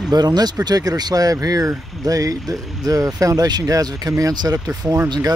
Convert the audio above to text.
But on this particular slab here, the foundation guys have come in, set up their forms, and got